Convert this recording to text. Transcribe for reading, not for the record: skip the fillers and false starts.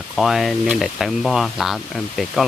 Qhov nws daim tawv npog hlav pem koj.